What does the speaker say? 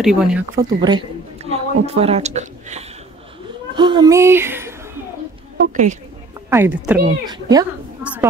Риба някаква, добре. Отварачка. Ами, окей. Айде, тръгвам. Я?